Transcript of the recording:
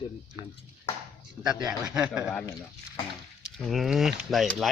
จนน้ำตาแตกเลย ก็หวานเลยเนาะ ได้หลาย